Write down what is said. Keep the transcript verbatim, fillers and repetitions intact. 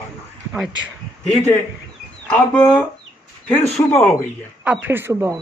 अच्छा। ठीक है, अब फिर सुबह हो गई है। अब फिर सुबह हो।